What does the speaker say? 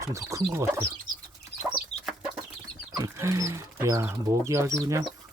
좀 더 큰 것 같아요. 이야, 먹이 아주 그냥.